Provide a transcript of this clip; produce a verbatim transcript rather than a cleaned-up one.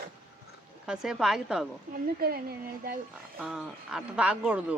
కాసేపు ఆగి తాగు. అందుకనే నేను తాగు. ఆ, అట్ట తాగకూడదు.